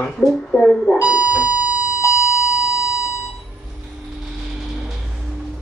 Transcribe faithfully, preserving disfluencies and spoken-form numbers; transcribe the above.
Rất đơn giản.